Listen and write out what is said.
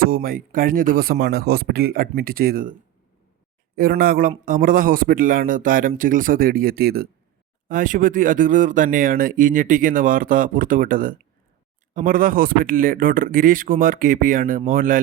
അസുഖവുമായി കഴിഞ്ഞ ദിവസമാണ് ഹോസ്പിറ്റലിൽ അഡ്മിറ്റ് ചെയ്തത്. എറണാകുളം അമൃത ഹോസ്പിറ്റലിലാണ് താരം ചികിത്സ തേടിയെത്തിയത്. ആശുപത്രി അധികൃതർ തന്നെയാണ് ഈ ഞെട്ടിക്കുന്ന വാർത്ത പുറത്തുവിട്ടത്. അമൃത ഹോസ്പിറ്റലിലെ ഡോക്ടർ ഗിരീഷ് കുമാർ KP ആണ് മോഹൻലാൽ.